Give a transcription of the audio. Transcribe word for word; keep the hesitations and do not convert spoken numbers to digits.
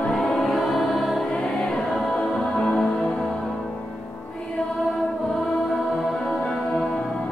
We are one.